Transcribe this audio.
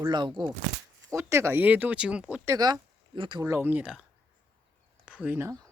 올라오고 꽃대가, 얘도 지금 꽃대가 이렇게 올라옵니다. 보이나?